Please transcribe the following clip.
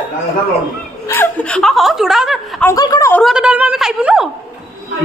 ହଁ, ହଉ, ଚୁଡ଼ା। ଅଙ୍କଲ, କ'ଣ ଅରୁଆ ଭାତ ଡାଲମା ଆମେ ଖାଇବୁନୁ?